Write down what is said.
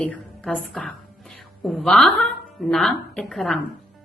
Казках. Увага на екран!